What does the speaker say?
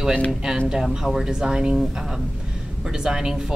And how we're designing.